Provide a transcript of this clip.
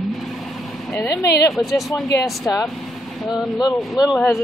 And it made it with just one gas stop. Little.